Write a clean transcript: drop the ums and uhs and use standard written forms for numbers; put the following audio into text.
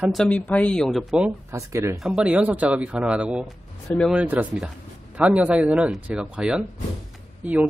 3.2파이 용접봉 5개를 한 번에 연속 작업이 가능하다고 설명을 들었습니다. 다음 영상에서는 제가 과연 이